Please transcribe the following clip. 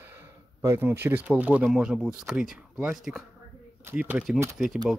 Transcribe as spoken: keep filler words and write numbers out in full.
Поэтому через полгода можно будет вскрыть пластик и протянуть эти болты.